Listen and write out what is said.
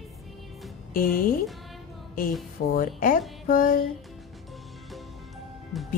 A for apple.